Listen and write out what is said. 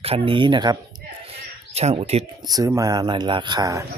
คันนี้นะครับ ช่างอุทิศซื้อมาในราคา